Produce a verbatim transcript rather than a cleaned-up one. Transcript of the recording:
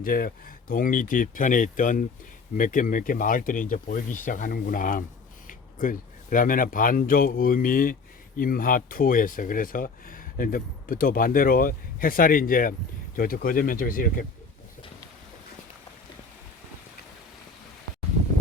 이제 동리 뒤편에 있던 몇 개 몇 개 마을들이 이제 보이기 시작하는구나. 그, 그 다음에는 반조 의미 임하투에서 그래서 또 반대로 햇살이 이제 저쪽 거제면 쪽에서 이렇게.